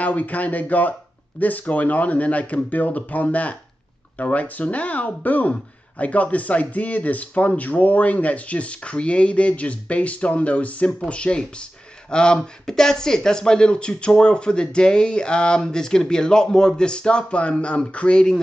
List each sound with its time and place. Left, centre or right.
0.0 s a man's voice: left